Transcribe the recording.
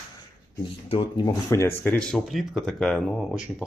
Да вот не могу понять, скорее всего плитка такая, но очень похожа.